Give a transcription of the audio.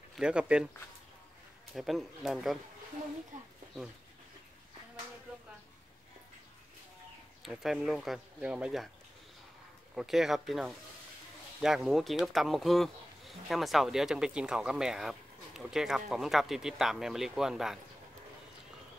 เดี๋ยวก็เป็น ให้มันนั่นก่อน มันไม่ค่ะ ให้ไฟมันลงก่อน ยังเอามาย่าง โอเคครับพี่น้อง ย่างหมูกินกับตำบักหุ่ง ยามมื้อเช้า เดี๋ยวจั่งไปกินข้าวกับแม่ครับ โอเคครับ ขอบคุณครับที่ติดตามแม่มะลิครัวบ้าน